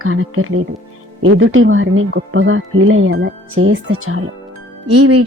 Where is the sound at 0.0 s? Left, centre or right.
Right.